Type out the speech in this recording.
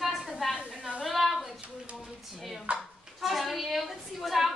About another law which we're going to tell you. Let's see what Talk.